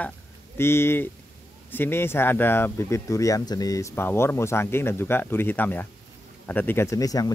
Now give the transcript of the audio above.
Di sini saya ada bibit durian jenis bawor, musangking, dan juga duri hitam ya. Ada 3 jenis yang